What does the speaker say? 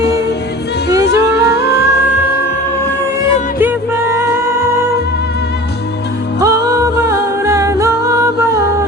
Is your life defend over and over.